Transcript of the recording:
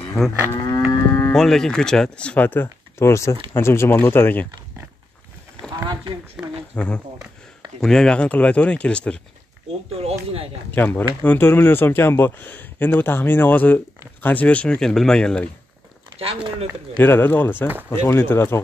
Mol lekin ko'chat, sifati to'g'risi ancha-muncha molni o'tadi ekan. Ancha ham tushmagan. Buni ham yaqin qilib aytavering, kelishtirib. 14 ozgina ekan. Kam bor, 14 million so'm kam bor. Endi bu taxminan hozir qancha berishi mumkin bilmaganlarga? Kam 10 litr beradi. Beradi, xudo xohlasa. O'sha 10 litr atrofida.